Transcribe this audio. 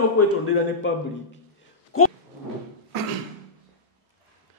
Okwetondera ne public.